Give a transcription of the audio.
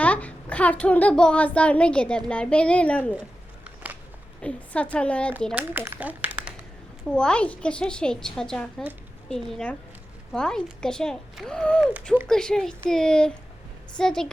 Kartonda boğazlarına gedə bilər. Belə eləmiyor. Satanlara deyirəm, dostlar. Vay, qəşəng şey çıxacağı bilirəm. Vay, qəşəng. Çox qəşəngdir. Sizə də.